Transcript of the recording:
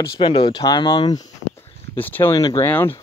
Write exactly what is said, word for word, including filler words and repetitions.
To spend a time on them, just tilling the ground.